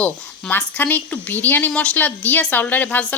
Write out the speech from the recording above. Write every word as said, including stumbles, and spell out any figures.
মাঝখানে একটু বিরিয়ানি মশলা দিয়ে চাউলটারে ভাজা।